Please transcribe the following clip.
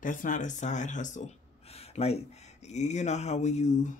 That's not a side hustle. Like, you know how when you